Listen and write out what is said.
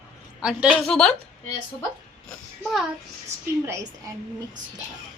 आणि त्याच्यासोबत? त्याच्यासोबत भात, steam rice and mix.